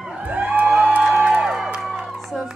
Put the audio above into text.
So if